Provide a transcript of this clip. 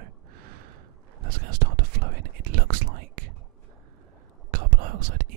That's going to start to flow in. It looks like carbon dioxide.